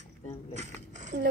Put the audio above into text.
Then.